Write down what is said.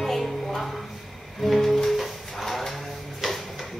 เพลงกลัวค่ะ 3